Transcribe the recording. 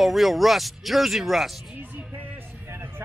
Real rust, Jersey rust.